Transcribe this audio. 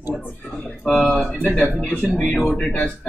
In the definition, we wrote it as